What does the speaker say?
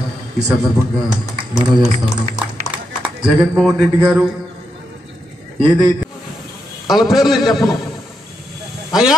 ఈ సందర్భంగా మనం చేస్తా ఉన్నాం. జగన్మోహన్ రెడ్డి గారు ఏదైతే వాళ్ళ పేర్లు నేను చెప్పను. అయ్యా.